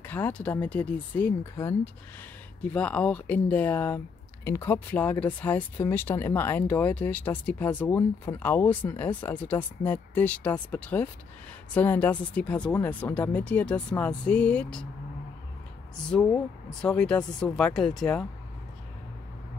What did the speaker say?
Karte, damit ihr die sehen könnt. Die war auch in Kopflage, das heißt für mich dann immer eindeutig, dass die Person von außen ist, also dass nicht dich das betrifft, sondern dass es die Person ist. Und damit ihr das mal seht, so, sorry, dass es so wackelt, ja.